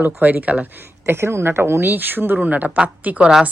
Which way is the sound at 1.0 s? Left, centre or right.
Right.